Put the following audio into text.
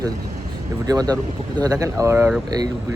এই ভিডিওর মাধ্যমে উপকৃত হয়ে থাকেন। আর এই।